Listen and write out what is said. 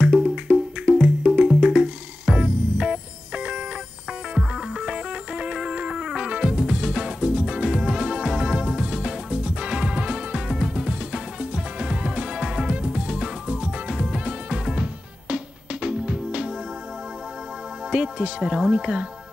Dit is Veronica.